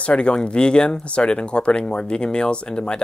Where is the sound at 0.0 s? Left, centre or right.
Left.